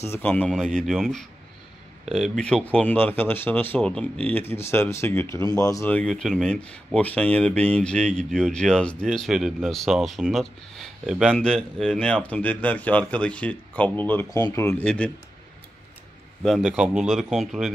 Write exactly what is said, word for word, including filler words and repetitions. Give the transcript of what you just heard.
Anlamına geliyormuş. Ee, Birçok forumda arkadaşlara sordum. Yetkili servise götürün, bazıları götürmeyin. Boştan yere beyinciye gidiyor cihaz diye söylediler sağ olsunlar. Ee, Ben de e, ne yaptım? Dediler ki arkadaki kabloları kontrol edin. Ben de kabloları kontrol